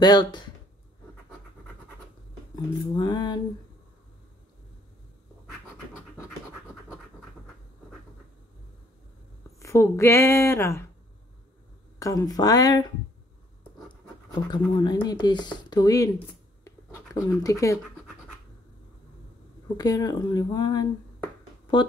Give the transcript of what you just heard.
Belt. Only one. Fugera. Campfire. Oh, come on, I need this to win. Come on, ticket. Fugera, only one.